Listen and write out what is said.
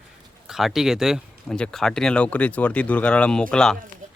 खाटी घेतोय, म्हणजे खाटीने लवकरच वरती दूर करायला मोकला.